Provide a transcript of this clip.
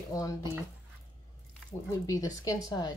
On the what would be the skin side.